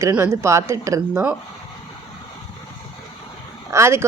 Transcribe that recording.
வந்து பார்த்துட்டு இருந்தோம். அதுக்கு.